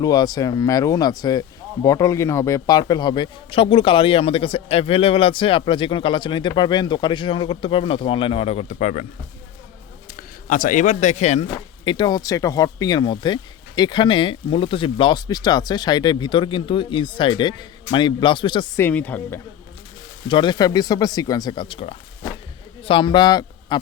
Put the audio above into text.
Blue আছে, maroon আছে, bottle green হবে, পার্পেল হবে, সবগুলো কালারই আমাদের কাছে অ্যাভেলেবেল আছে। আপনারা যে কোনো কালার চাইলে নিতে পারবেন, দোকানে এসে সংগ্রহ করতে পারবেন অথবা অনলাইনে অর্ডার করতে পারবেন। আচ্ছা, এবার দেখেন এটা হচ্ছে একটা হট পিঙ্কের মধ্যে। এখানে মূলত যে ব্লাউজ পিসটা আছে শাড়িটার ভিতর কিন্তু ইনসাইডে মানে ব্লাউজ পিসটা সেমই থাকবে, জর্জেট ফ্যাব্রিক্স হবে, সিকোয়েন্সে কাজ করা। সো আমরা।